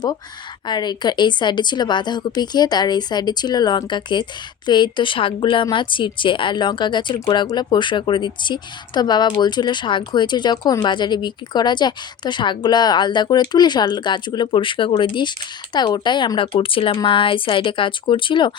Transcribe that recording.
আর এই সাইডে ছিল বাঁধাকপি ক্ষেত, আর এই সাইডে ছিল লঙ্কা ক্ষেত। তো এই তো শাকগুলো মা ছিঁড়ছে আর লঙ্কা গাছের গোড়াগুলো পরিষ্কার করে দিচ্ছি। তো বাবা বলছিল শাক হয়েছে যখন বাজারে বিক্রি করা যায়, তো শাকগুলো আলাদা করে তুলিস আর গাছগুলো পরিষ্কার করে দিস. তা ওটাই আমরা করছিলাম, মা এই সাইডে কাজ করছিল।